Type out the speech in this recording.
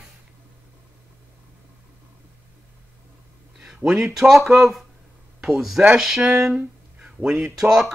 When you talk of possession, when you talk